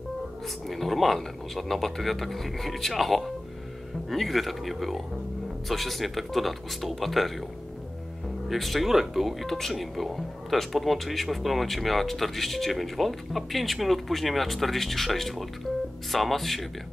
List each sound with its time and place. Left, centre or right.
0.7 s speech: centre
8.5 s speech: centre